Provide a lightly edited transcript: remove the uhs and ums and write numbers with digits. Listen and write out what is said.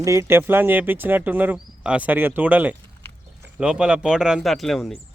Teflon చేయించినట్టున్నారు, సరిగా తూడలే, లోపల powder అంతా అట్లే ఉంది.